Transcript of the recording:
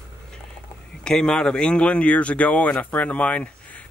It came out of England years ago, and a friend of mine